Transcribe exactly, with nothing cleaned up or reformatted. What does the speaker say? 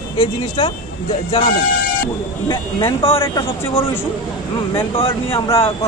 এই জিনিসটা জা- জানাবেন। ম্যান পাওয়ার একটা সবচেয়ে বড় issue. Man power নিয়ে আমরা।